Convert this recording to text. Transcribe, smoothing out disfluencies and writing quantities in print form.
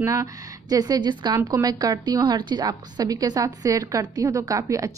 ना जैसे जिस काम को मैं करती हूँ हर चीज़ आप सभी के साथ शेयर करती हूँ तो काफ़ी।